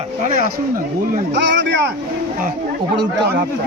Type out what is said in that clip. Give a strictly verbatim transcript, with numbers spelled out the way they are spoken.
আরে আসুন না, গোল হয়ে যাবে। উপরে উঠতে হবে হাতটা।